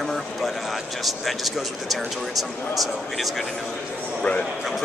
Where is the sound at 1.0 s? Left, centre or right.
Centre.